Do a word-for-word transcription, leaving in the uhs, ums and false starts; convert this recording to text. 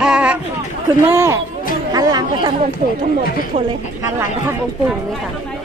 คุณแม่หันหลังไปทางองค์ปู่ทั้งหมดทุกคนเลยค่ะหันหลังไปทางองค์ปู่เลยค่ะ